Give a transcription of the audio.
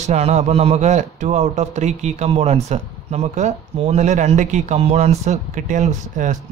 ആണ്. അപ്പം നമുക്ക് 2 out of 3 key components, നമുക്ക് മൂന്നിൽ രണ്ട് കീ കമ്പോണൻസ് കിട്ടിയാൽ.